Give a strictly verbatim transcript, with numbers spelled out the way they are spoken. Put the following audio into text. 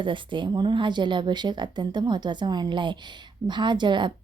असते. म्हणून हा जलाभिषेक अत्यंत महत्त्वाचा मानला आहे. हा जल.